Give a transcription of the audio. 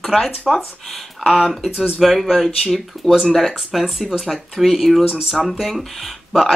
Kruidvat. It was very, very cheap. It wasn't that expensive. It was like €3 and something. But I